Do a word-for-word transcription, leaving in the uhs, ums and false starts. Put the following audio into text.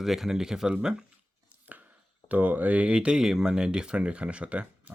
এখানে লিখে ফেলবে। তো এইটাই মানে ডিফারেন্ট এখানের সাথে।